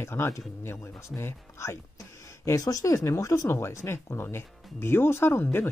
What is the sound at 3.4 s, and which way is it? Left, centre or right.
Speech, left.